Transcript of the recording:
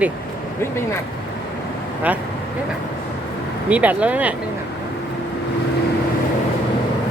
เฮ้ยไม่หนัก ฮะ ไม่หนัก มีแบตแล้วนะเนี่ย ไม่หนัก